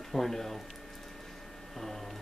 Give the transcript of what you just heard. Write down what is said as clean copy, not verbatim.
1.0.